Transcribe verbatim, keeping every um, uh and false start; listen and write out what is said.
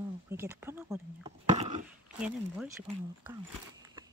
그게 더 편하거든요. 얘는 뭘 집어넣을까?